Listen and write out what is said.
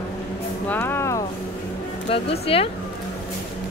Wow, bagus ya.